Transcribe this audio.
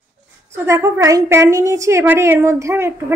তো দেখো frying pan নিয়ে নিয়েছি। এবারে এর মধ্যে আমি একটুখানি